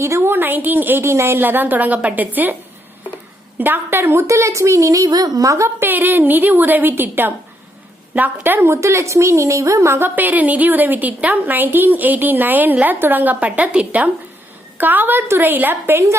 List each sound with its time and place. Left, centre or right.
0.0 s a woman's voice: right
3.6 s speech: right
5.8 s a woman's voice: right
10.2 s a woman's voice: right